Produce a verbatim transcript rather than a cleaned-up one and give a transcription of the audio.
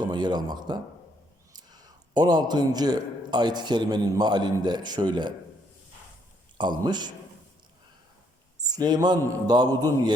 Yer almakta. on altıncı ayet-i kerimenin mealinde şöyle almış. Süleyman Davud'un